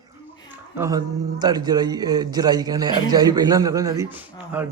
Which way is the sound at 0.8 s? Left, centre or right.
Centre.